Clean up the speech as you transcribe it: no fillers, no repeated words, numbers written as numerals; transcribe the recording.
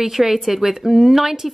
Recreated with 95%